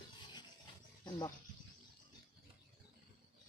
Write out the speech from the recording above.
เห็นบ่